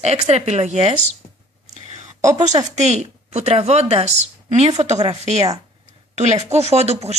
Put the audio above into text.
Έξτρα επιλογές, όπως αυτή που τραβώντας μία φωτογραφία του λευκού φόντου που